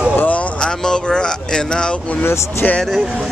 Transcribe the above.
Well, I'm over and out with Miss Teddy.